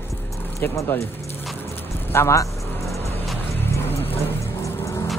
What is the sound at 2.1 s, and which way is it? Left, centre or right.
Speech, left.